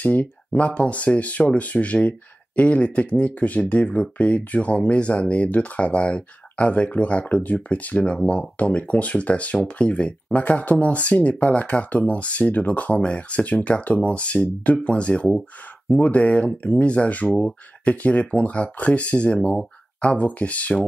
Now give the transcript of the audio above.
Ma pensée sur le sujet et les techniques que j'ai développées durant mes années de travail avec l'oracle du Petit Lenormand dans mes consultations privées. Ma cartomancie n'est pas la cartomancie de nos grands-mères, c'est une cartomancie 2.0, moderne, mise à jour et qui répondra précisément à vos questions.